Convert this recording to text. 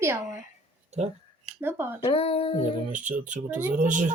Białe. Tak? No patrz. Nie wiem jeszcze, od czego to zależy.